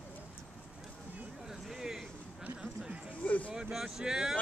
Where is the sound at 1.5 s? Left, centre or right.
Centre.